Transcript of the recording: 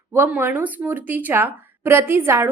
व मनुस्मृतीच्या प्रती जाळून.